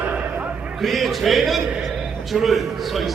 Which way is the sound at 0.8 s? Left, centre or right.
Centre.